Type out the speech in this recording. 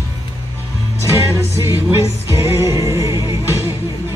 Tennessee whiskey.